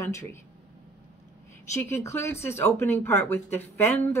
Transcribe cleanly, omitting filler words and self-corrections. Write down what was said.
Country. She concludes this opening part with defend the